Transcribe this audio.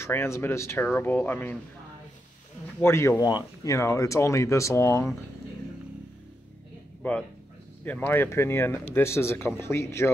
Transmit is terrible. I mean, what do you want? You know, it's only this long. But in my opinion, this is a complete joke.